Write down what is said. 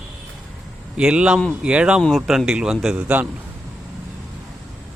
எல்லாம் 7ஆம் நூற்றாண்டில் வந்ததுதான்.